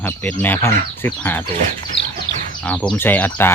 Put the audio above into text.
ครับเป็ดแม่พันธุ์15ตัว ผมใช้อัตรา